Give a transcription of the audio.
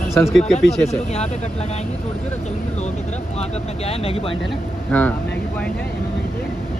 संस्कृत के पीछे से। यहाँ पे कट लगाएंगे थोड़ी देर और चलेंगे लोगों की तरफ। वहाँ पे अपना क्या है, मैगी पॉइंट है ना? हाँ, मैगी पॉइंट है, MMAJ।